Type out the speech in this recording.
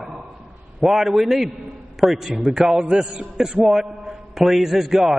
Why do we need preaching? Because this is what pleases God.